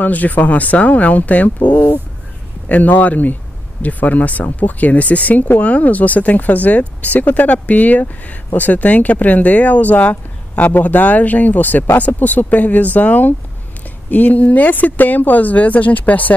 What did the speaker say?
Anos de formação é um tempo enorme de formação, porque nesses 5 anos você tem que fazer psicoterapia, você tem que aprender a usar a abordagem, você passa por supervisão e nesse tempo às vezes a gente percebe.